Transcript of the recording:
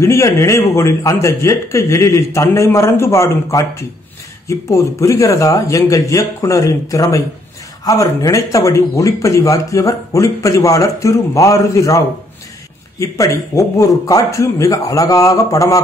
இனிய நினைவுகளில் அந்த இயற்கை எழிலில் தன்னை மறந்து பாடும் காட்சி. இப்போது புரிகிறதா எங்கள் இயக்குனரின் திறமை? அவர் நினைத்தபடி ஒளிப்பதிவாக்கியவர் ஒளிப்பதிவாளர் திரு மாருதி ராவ். இப்படி ஒவ்வொரு காட்சியும் மிக அழகாக படமாக்க.